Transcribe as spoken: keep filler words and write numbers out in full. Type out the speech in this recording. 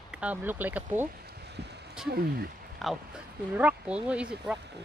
Um, look like a pool. Oh, rock pool. What is it? Rock pool.